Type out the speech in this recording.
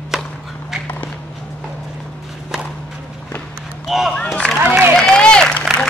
Allez.